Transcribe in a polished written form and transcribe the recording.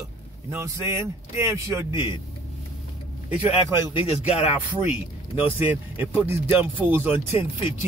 You know what I'm saying? Damn sure did. They try to act like they just got out free, you know what I'm saying? And put these dumb fools on 10, 15.